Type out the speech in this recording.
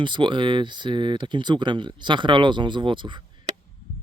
Z takim cukrem, sacharozą z owoców.